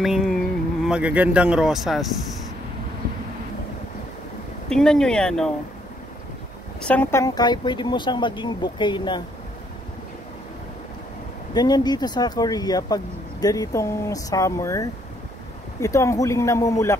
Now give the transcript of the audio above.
Magagandang rosas. Tingnan nyo yan, oh. Isang tangkay, pwede mo siyang maging bouquet na. Ganyan dito sa Korea, pag ganitong summer, ito ang huling namumulak.